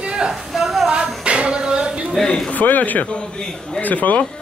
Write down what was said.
Foi, gatinho? Você falou?